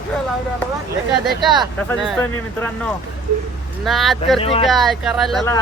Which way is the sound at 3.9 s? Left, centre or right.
Centre.